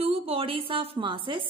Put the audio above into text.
Two bodies of masses.